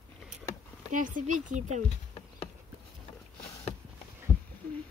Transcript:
Прям с аппетитом.